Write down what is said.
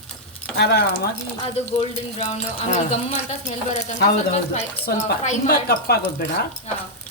ಆರಾಮಾಗಿ. ಅದು golden brown, ಆಮೇಲೆ ಗಮ್ ಅಂತ ಸ್ಮೆಲ್ ಬರುತ್ತೆ. ಹೌದೌದು, ಸ್ವಲ್ಪ ತುಂಬ ಕಪ್ಪಾಗೋದು ಬೇಡ.